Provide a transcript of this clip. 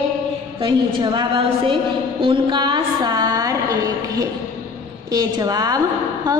તો અહીં જવાબ આવશે ઉનકા સાર એક હે, એ જવાબ.